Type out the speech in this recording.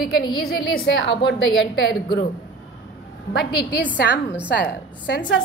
We can easily say about the entire group. But it is census.